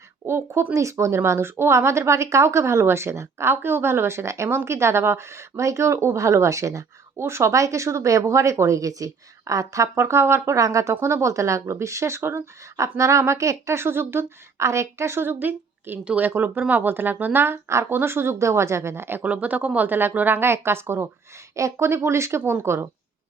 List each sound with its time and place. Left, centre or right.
0.3 s speech: right